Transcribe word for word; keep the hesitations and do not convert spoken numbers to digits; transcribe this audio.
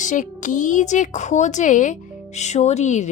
সে কি যে খোঁজে শরীর।